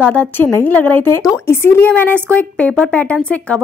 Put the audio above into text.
ज्यादा अच्छे नहीं लग रहे थे, तो इसीलिए मैंने इसको एक पेपर पैटर्न से कवर।